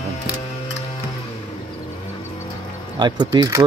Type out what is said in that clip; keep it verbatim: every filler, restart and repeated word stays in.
I put these birds.